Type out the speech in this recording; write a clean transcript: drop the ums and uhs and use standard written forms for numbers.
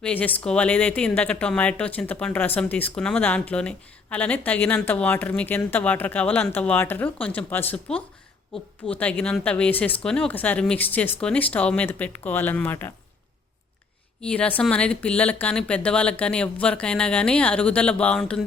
వేసేసుకోవాలి. ఏదైతే ఇందాక టొమాటో చింతపండు రసం తీసుకున్నామో దాంట్లోనే. అలానే తగినంత వాటర్, మీకు ఎంత వాటర్ కావాలో అంత వాటరు, కొంచెం పసుపు, ఉప్పు తగినంత వేసేసుకొని ఒకసారి మిక్స్ చేసుకొని స్టవ్ మీద పెట్టుకోవాలన్నమాట. ఈ రసం అనేది పిల్లలకు కానీ పెద్దవాళ్ళకి కానీ ఎవరికైనా కానీ అరుగుదల బాగుంటుంది.